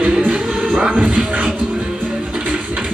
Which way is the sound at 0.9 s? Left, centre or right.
Right.